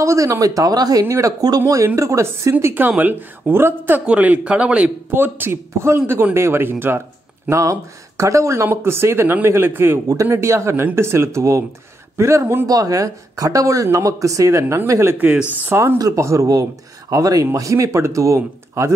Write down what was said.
நம்மை தவறாக எண்ணிவிடக் கூடுமோ என்று கூட சிந்திக்காமல் உரத்த குரலில் கடவுளை போற்றி புகழ்ந்து கொண்டே வருகின்றார். நாம் கடவுள் நமக்கு செய்த நன்மைகளுக்கு உடனடியாக நன்றி செலுத்துவோம். பிறர் முன்பாக கடவுள் நமக்கு செய்த நன்மைகளுக்கு சான்று பகர்வோம். அவரை மகிமைப்படுத்துவோம். அது.